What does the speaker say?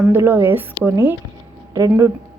అందులో వేసుకొని 2.